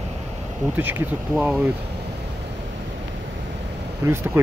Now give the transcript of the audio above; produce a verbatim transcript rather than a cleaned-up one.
Уточки тут плавают. Плюс такой.